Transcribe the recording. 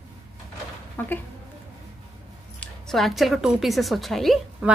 Okay, so యాక్చువల్గా 2 pieces వచ్చాయి.